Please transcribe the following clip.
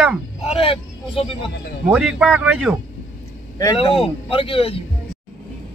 अरे, पूछो भी मत। मोरी एक पाक वेजो। एकदम। मर गयो जी।